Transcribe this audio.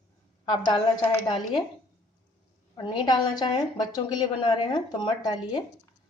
आप डालना चाहे डालिए और नहीं डालना चाहे, बच्चों के लिए बना रहे हैं तो मत डालिए।